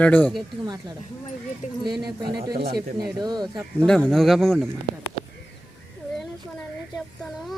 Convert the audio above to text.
గట్టిగా మాట్లాడు. లేనిపోయినటువంటి చెప్పినాడు. ఉండమ్మా, నువ్వు గమ్ముగా ఉండమ్మా. లేని పని అన్నీ చెప్తాను.